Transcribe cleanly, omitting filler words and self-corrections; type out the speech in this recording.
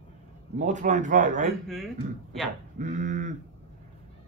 Multiply and divide, right? Mm-hmm. Yeah.